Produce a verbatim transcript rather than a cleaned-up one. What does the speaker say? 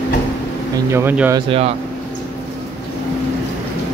Mình nhiều bên giờ sẽ.